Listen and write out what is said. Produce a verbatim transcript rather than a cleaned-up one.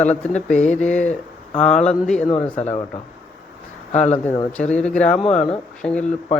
സ്ഥലത്തിന്റെ പേര് ആളന്തി എന്ന് പറയുന്ന സ്ഥലമാണ് കേട്ടോ. ആളന്തി എന്ന് പറയുന്നത് ചെറിയൊരു ഗ്രാമമാണ്. പക്ഷേങ്കിൽ.